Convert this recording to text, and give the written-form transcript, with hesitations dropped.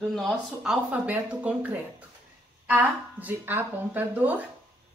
Do nosso alfabeto concreto. A de apontador.